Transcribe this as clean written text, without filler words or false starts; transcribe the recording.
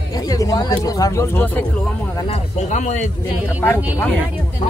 Ahí tenemos que enfocar nosotros. Yo sé que lo vamos a ganar. Pongamos de nuestra parte, vamos.